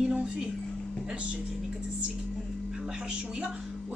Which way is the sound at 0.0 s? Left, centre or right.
Right.